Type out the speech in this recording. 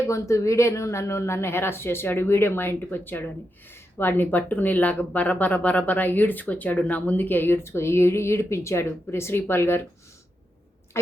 గొంతు, వీడేను నన్ను హెరాస్ చేశాడు, వీడే మా ఇంటికి వచ్చాడు అని వాడిని పట్టుకుని ఇలాగ బర్ర బర్ర బర్ర బర్ర ఈడ్చుకొచ్చాడు నా ముందుకే, ఈడిపించాడు శ్రీపాల్ గారు.